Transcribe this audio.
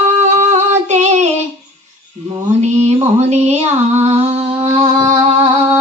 মনে মনে।